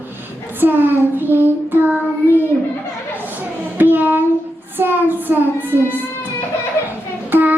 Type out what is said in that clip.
Czerwień to miłość, biel serce czyste.